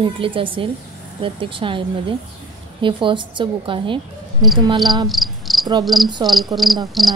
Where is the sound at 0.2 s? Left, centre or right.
Centre.